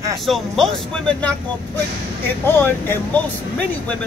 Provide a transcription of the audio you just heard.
So most women not gonna put it on, and many women.